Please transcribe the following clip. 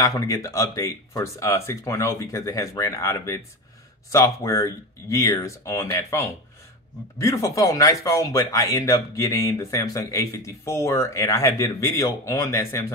Not going to get the update for 6.0 because it has ran out of its software years on that phone. Beautiful phone, nice phone, but I end up getting the Samsung A54, and I have did a video on that Samsung.